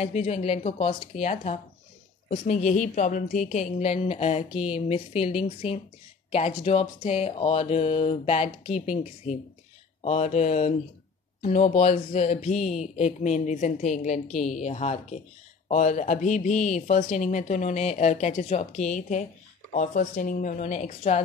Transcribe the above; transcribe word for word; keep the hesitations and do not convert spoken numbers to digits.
भी जो इंग्लैंड को कॉस्ट किया था, उसमें यही प्रॉब्लम थी कि इंग्लैंड की मिस फील्डिंग्स थी, कैच ड्रॉप्स थे और बैड कीपिंग थी और नो बॉल्स भी एक मेन रीज़न थे इंग्लैंड की हार के। और अभी भी फर्स्ट इनिंग में तो उन्होंने कैचेस ड्रॉप किए ही थे और फर्स्ट इनिंग में उन्होंने एक्स्ट्रा।